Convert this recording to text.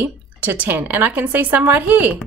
To 10. And I can see some right here.